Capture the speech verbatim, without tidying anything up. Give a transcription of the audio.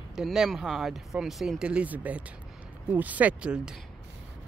The Nembhard from Saint Elizabeth, who settled.